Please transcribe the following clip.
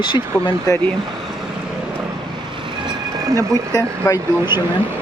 Пишіть коментарі. Не будьте байдужими.